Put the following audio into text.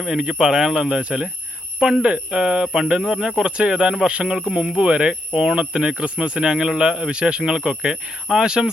എനിക്ക് പറയാനുള്ളത് എന്താ വെച്ചാൽ, പണ്ടെന്ന് പറഞ്ഞാൽ കുറച്ച് ഏതാനും വർഷങ്ങൾക്ക് മുമ്പ് വരെ ഓണത്തിന്, ക്രിസ്മസിന് അങ്ങനെയുള്ള വിശേഷങ്ങൾക്കൊക്കെ ആശംസ.